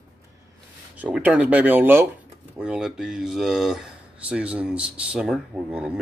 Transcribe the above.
So we turn this baby on low. We're going to let these seasons simmer. We're going to